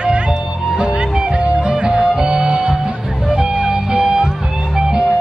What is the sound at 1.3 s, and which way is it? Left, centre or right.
Music, right.